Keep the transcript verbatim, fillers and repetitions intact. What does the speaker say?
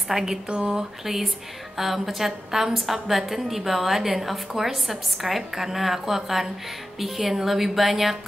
Gitu, please um, pencet thumbs up button di bawah dan of course subscribe karena aku akan bikin lebih banyak.